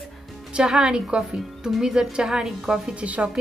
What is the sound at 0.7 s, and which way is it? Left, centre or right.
A woman's voice, right.